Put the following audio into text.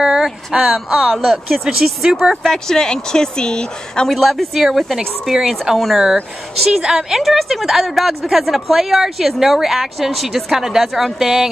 Oh, look, kiss, but she's super affectionate and kissy, and we love to see her with an experienced owner. She's interesting with other dogs because in a play yard, she has no reaction. She just kind of does her own thing.